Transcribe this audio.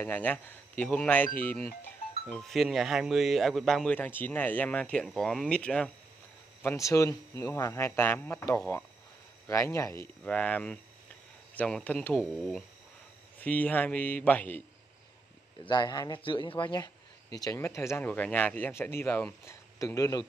Nhà nhé. Thì hôm nay thì phiên ngày 20 30 tháng 9 này em Thiện có mít Văn Sơn, Nữ Hoàng 28, mắt đỏ, gái nhảy và dòng thân thủ phi 27 dài 2,5 m nhé các bác nhé. Thì tránh mất thời gian của cả nhà thì em sẽ đi vào từng đơn đầu.